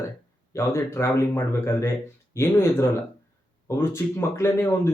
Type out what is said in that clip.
ಯಾವುದೇ ಟ್ರಾವೆಲಿಂಗ್ ಮಾಡಬೇಕಾದ್ರೆ ಏನೂ ಹೆದ್ರಲ್ಲ. ಒಬ್ಬರು ಚಿಕ್ಕ ಮಕ್ಕಳನ್ನೇ ಒಂದು.